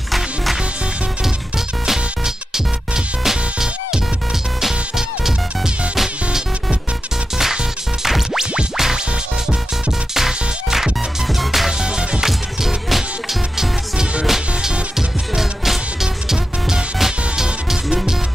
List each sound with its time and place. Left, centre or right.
1.9 s music: centre
8.0 s music: centre
10.1 s music: centre
11.8 s music: right
12.3 s music: centre